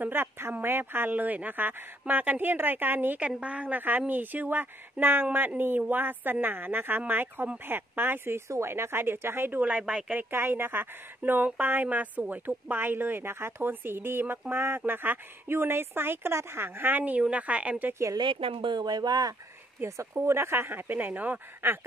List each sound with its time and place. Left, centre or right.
0.0 s a woman's voice: right
1.1 s speech: right
3.2 s a woman's voice: right
3.6 s a woman's voice: right
8.5 s a woman's voice: right
9.6 s speech: right
10.3 s a woman's voice: right
17.2 s a woman's voice: right
20.0 s speech: right
20.9 s speech: right